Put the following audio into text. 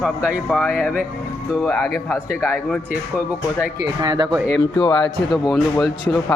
সব গাড়ি পাওয়া যাবে। তো আগে ফার্স্টে গাড়িগুলো চেক করবো কোথায় কি। এখানে দেখো M2 আছে। তো বন্ধু বলছিল।